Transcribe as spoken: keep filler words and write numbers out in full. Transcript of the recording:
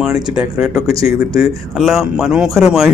പ്രമാണിച്ച് ഡെക്കറേറ്റൊക്കെ ചെയ്തിട്ട് നല്ല മനോഹരമായി.